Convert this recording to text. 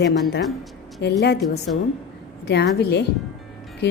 മന്ത്രം എല്ലാ ദിവസവും രാവിലെ.